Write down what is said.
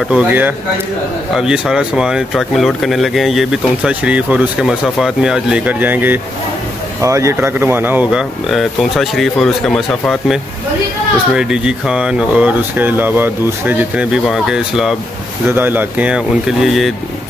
हो गया। अब ये सारा सामान ट्रक में लोड करने लगे हैं। ये भी तौंसा शरीफ और उसके मसाफात में आज लेकर जाएंगे। आज ये ट्रक रवाना होगा तौंसा शरीफ और उसके मसाफात में। उसमें डीजी खान और उसके अलावा दूसरे जितने भी वहाँ के सैलाब ज़दा इलाके हैं उनके लिए ये।